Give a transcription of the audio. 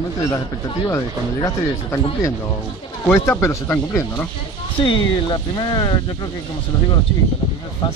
Las expectativas de cuando llegaste se están cumpliendo. Cuesta, pero se están cumpliendo, ¿no? Sí, la primera, yo creo que como se los digo a los chicos, la primera fase.